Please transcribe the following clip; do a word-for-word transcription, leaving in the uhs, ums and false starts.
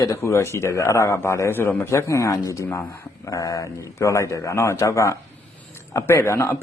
တခုတော့ရှိတယ်ဗျအဲ့ဒါကဘာလဲဆိုတော့မဖြတ်ခင်ကညီဒီမှာအဲညီပြောလိုက်တယ်ဗျာနော်ကျောက်ကအပဲ့ဗျာနော်။